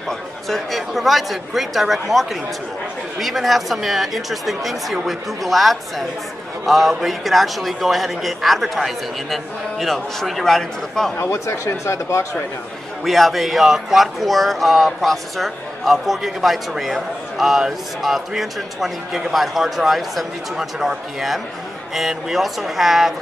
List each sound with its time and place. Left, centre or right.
0.5 s speech: centre
11.1 s speech: left
13.0 s speech: centre